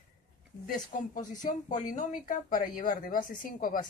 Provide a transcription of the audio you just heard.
Descomposición polinómica para llevar de base 5 a base